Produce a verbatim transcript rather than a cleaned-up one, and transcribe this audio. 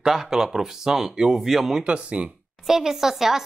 Pela profissão, eu ouvia muito assim. Serviço social.